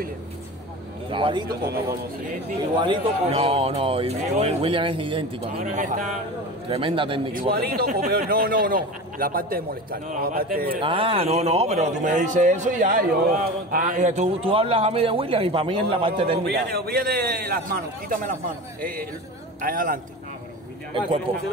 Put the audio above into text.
Igualito o peor. Igualito o peor. No, William es idéntico a ti. Tremenda técnica. Igualito o peor. No, no, no. La parte de molestar. No, la parte de molestar. Ah, no, pero tú me dices eso y ya, yo. Ah, tú hablas a mí de William y para mí es la parte técnica. Olvídate de las manos, quítame las manos. Ahí adelante. El cuerpo.